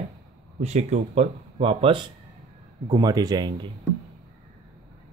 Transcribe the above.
उसी के ऊपर वापस घुमाते जाएंगे।